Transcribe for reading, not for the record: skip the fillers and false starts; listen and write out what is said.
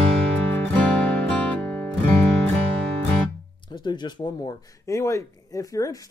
Let's do just one more. Anyway, if you're interested.